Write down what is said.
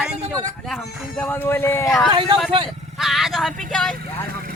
અલે હંપીને જવાનું હોય લે. નહીં જાઉં છું. આ તો હંપી કહેવાય. યાર.